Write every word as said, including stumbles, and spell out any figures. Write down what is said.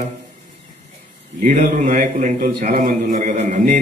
లీడర్లు నాయకులు అంటే వాళ్ళు చాలా మంది ఉన్నారు కదా, నన్నే.